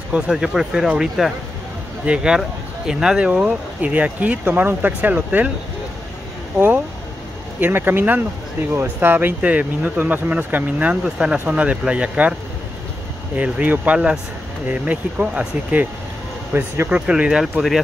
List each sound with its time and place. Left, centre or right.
0.3 s speech: centre; by 5.5 s right
7.6 s speech: right
13.4 s speech: centre
16.5 s speech: right
16.9 s speech: centre